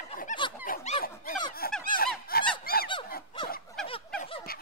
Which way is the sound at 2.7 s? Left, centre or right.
Left.